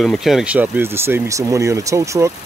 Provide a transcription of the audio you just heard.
The mechanic shop is to save me some money on the tow truck.